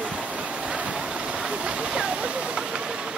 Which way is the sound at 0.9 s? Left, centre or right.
Right.